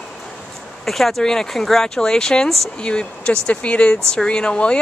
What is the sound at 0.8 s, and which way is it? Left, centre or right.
Speech, centre.